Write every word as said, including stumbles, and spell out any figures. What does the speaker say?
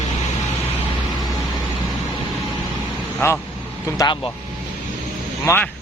เอาตุ้มตามบ่ มา